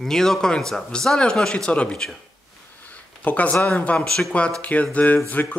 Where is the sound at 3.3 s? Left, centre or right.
Left.